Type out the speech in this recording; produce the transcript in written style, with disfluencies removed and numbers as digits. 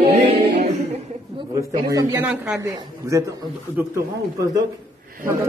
Vous restez Et nous sommes bien encadrés. Vous êtes doctorant ou postdoc?